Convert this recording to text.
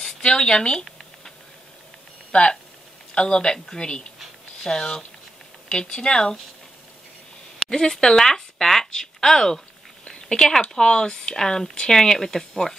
Still yummy, but a little bit gritty. So, good to know. This is the last batch. Oh, look at how Paul's tearing it with the fork.